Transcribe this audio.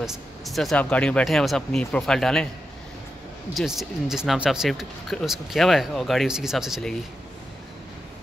इस तरह से आप गाड़ी में बैठे हैं, बस अपनी प्रोफाइल डालें जिस नाम से आप सेव उसको किया हुआ है और गाड़ी उसी के हिसाब से चलेगी।